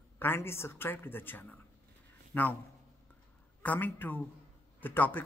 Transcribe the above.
Kindly subscribe to the channel. Now, coming to the topic.